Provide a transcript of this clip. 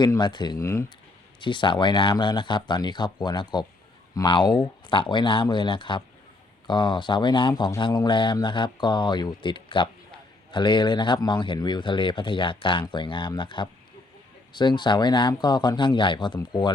ขึ้นมาถึงที่สระว่ายน้ำแล้วนะครับ ตอนนี้ครอบครัวนะกบเหมาสระว่ายน้ำเลยนะครับ ก็สระว่ายน้ำของทางโรงแรมนะครับ ก็อยู่ติดกับ ทะเลเลยนะครับ มองเห็นวิวทะเลพัทยากลางสวยงามนะครับ ซึ่งสระว่ายน้ำก็ค่อนข้างใหญ่พอสมควร